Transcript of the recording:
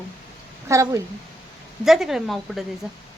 खराब होईल. जा तिकडे माऊ कुठं त्याचा.